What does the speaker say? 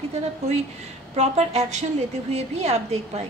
की तरफ कोई प्रॉपर एक्शन लेते हुए भी आप देख पाएंगे।